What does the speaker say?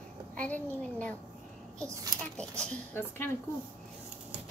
I didn't even know. Hey, stop it. That's kind of cool.